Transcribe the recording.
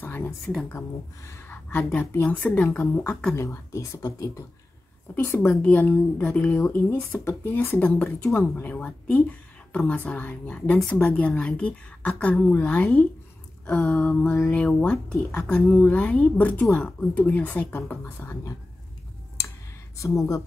Yang sedang kamu hadapi, yang sedang kamu akan lewati seperti itu. Tapi sebagian dari Leo ini sepertinya sedang berjuang melewati permasalahannya, dan sebagian lagi akan mulai melewati, akan mulai berjuang untuk menyelesaikan permasalahannya. Semoga.